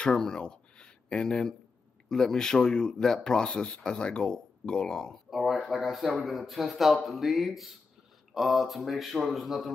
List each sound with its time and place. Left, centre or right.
0.0 s speech: centre
5.3 s a sound: centre
5.7 s speech: centre